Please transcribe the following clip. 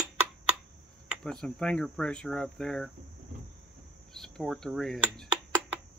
Put some finger pressure up there to support the ridge.